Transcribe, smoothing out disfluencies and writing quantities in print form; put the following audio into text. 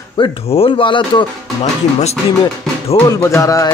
भाई ढोल वाला तो माँ की मस्ती में ढोल बजा रहा है।